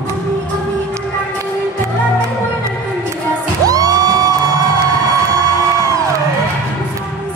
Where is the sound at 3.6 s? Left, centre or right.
Right.